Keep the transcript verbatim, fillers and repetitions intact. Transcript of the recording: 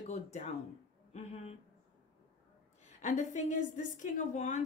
Go down. Mm-hmm. And the thing is, this King of Wands